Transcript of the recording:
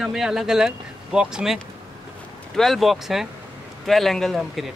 हमें अलग अलग बॉक्स में 12 बॉक्स हैं, 12 एंगल हम क्रिएट।